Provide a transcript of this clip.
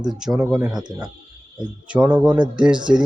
জনগণের হাতে না। এই জনগণের দেশ যেদিন।